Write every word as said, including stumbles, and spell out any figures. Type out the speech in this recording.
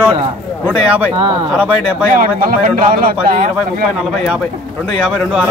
నూట యాభై, అరవై, డెబ్బై, ఎనభై, తొంభై, రెండు వందలు, పది, ఇరవై, ముప్పై, నలభై, యాభై, రెండు యాభై, రెండు.